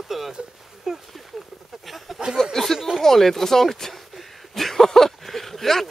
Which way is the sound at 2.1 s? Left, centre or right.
Centre.